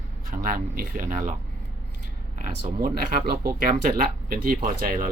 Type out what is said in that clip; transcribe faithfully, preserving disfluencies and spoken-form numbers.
ข้างล่างนี่คืออนาล็อก สมมุตินะครับเราโปรแกรมเสร็จแล้วเป็นที่พอใจเรา